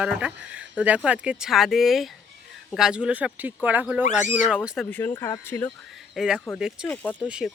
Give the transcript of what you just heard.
12টা। তো দেখো আজকে ছাদে গাছগুলো সব ঠিক করা হলো, গাছগুলোর অবস্থা ভীষণ খারাপ ছিল। এই দেখো, দেখছো কত।